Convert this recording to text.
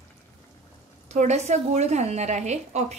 थोडंसं गूळ घालणार आहे.